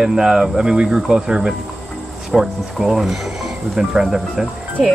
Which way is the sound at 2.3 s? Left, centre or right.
Centre.